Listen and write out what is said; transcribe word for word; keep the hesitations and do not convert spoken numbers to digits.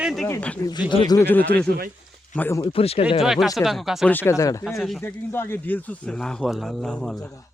দূরে দূরে দূরে দূরে দূরে, পরিষ্কার জায়গাটা, পরিষ্কার পরিষ্কার জায়গাটা। কিন্তু আগে ঢিল ছুটছে। আল্লাহ আল্লাহ, আল্লাহ আল্লাহ।